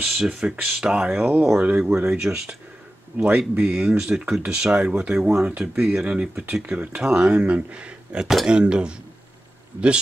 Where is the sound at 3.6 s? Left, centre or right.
Centre.